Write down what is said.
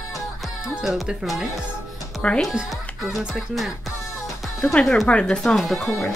That's a different mix. Right? I wasn't expecting that. That's my favorite part of the song, the chorus.